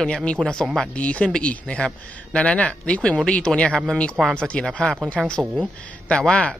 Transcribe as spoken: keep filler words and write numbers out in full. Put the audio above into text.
ตัวนี้มีคุณสมบัติดีขึ้นไปอีกนะครับ ดังนั้นอ่ะ Liqui Moly ตัวนี้ครับมันมีความเสถียรภาพค่อนข้างสูง แต่ว่า